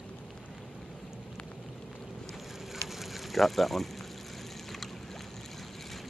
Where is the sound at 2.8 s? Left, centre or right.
Centre.